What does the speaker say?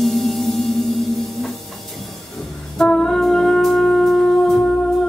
(no speech)